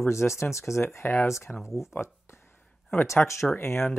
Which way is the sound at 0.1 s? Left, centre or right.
Left.